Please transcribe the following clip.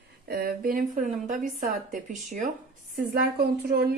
Benim fırınımda bir saatte pişiyor. Sizler kontrollü.